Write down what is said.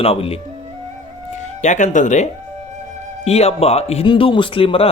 ನಾವಿಲ್ಲಿ. ಯಾಕಂತಂದರೆ ಈ ಹಬ್ಬ ಹಿಂದೂ ಮುಸ್ಲಿಮರ.